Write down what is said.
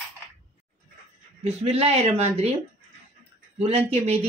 बिस्मिल्लाहिर्रहमानिर्रहीम। दुल्हन के मेहंदी।